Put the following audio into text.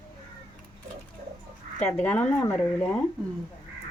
పెద్దగానే ఉన్నాయమ్మ రొయ్యలు.